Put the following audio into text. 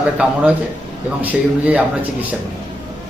কামড় হয়েছে এবং সেই অনুযায়ী আমরা চিকিৎসা করি।